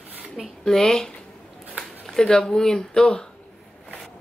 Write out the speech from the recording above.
Nih. Nih. Kita gabungin. Tuh.